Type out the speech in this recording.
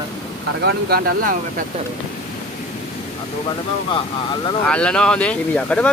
කරකවන්න ගානට අල්ලන් ඔය පැත්තට. අතෝ බලපන් ඔක අල්ලනවා. අල්ලනවා හොඳේ. මේ යකඩ.